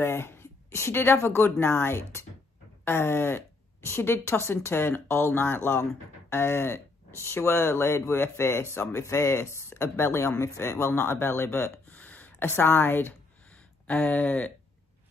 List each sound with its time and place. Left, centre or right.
0.0 s speech: centre